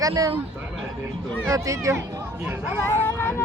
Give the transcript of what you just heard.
อันหนึ่ง เออ ติดอยู่